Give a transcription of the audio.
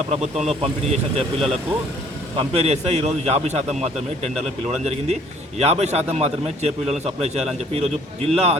ప్రభుత్వంలో పంపిణీ చేసిన చేపపిల్లలకు కంపేర్ చేస్తే ఈరోజు 50% మాత్రమే టెండర్లు పిలవడం జరిగింది. 50% మాత్రమే చేప పిల్లలను సప్లై చేయాలని చెప్పి ఈరోజు జిల్లా.